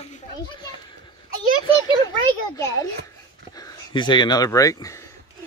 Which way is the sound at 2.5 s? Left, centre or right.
Centre.